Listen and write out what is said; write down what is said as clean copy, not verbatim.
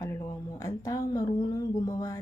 Kaluluwa mo. Ang taong marunong gumawa.